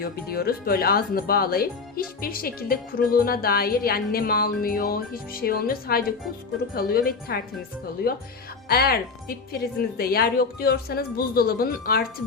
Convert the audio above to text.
Biliyoruz. Böyle ağzını bağlayıp hiçbir şekilde kuruluğuna dair, yani nem almıyor, hiçbir şey olmuyor. Sadece kuskuru kalıyor ve tertemiz kalıyor. Eğer dip frizimizde yer yok diyorsanız buzdolabının artı